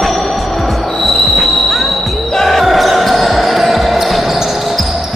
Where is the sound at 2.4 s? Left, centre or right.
Centre.